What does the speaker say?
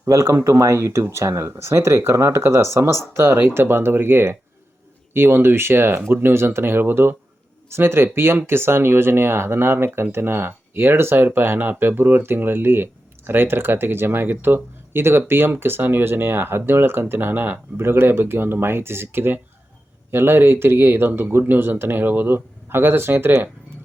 Welcome to my YouTube channel. ಸ್ನೇಹಿತರೆ, ಕರ್ನಾಟಕದ ಸಮಸ್ತ ರೈತ ಬಾಂಧವರಿಗೆ ಈ ಒಂದು ವಿಷಯ ಗುಡ್ ನ್ಯೂಸ್ ಅಂತಲೇ ಹೇಳ್ಬೋದು. ಸ್ನೇಹಿತರೆ, PM Kisan ಯೋಜನೆಯ 16ನೇ ಕಂತಿನ 2000 ರೂಪಾಯಿ ಹಣ ಫೆಬ್ರವರಿ ತಿಂಗಳಲ್ಲಿ ರೈತರ ಖಾತೆಗೆ ಜಮಾ ಆಗಿತ್ತು. ಇದೀಗ PM Kisan ಯೋಜನೆಯ 17ನೇ ಕಂತಿನ ಹಣ ಬಿಡುಗಡೆಯ ಬಗ್ಗೆ ಒಂದು ಮಾಹಿತಿ ಸಿಕ್ಕಿದೆ. ಎಲ್ಲ ರೈತರಿಗೆ ಇದೊಂದು ಗುಡ್ ನ್ಯೂಸ್ ಅಂತಲೇ ಹೇಳ್ಬೋದು. ಹಾಗಾದರೆ ಸ್ನೇಹಿತರೆ.